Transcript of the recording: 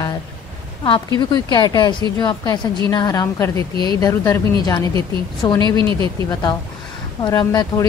आपकी भी कोई कैट है ऐसी जो आपका ऐसा जीना हराम कर देती है, इधर उधर भी नहीं जाने देती, सोने भी नहीं देती, बताओ। और अब मैं थोड़ी